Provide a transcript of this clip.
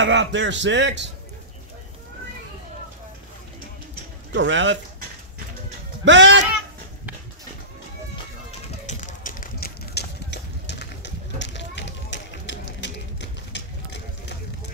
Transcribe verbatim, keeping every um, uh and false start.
Out there, six. Go, Ralph. Back!